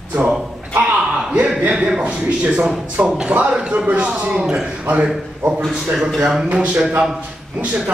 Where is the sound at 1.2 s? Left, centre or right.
Right.